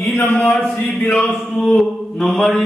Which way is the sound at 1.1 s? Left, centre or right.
Centre.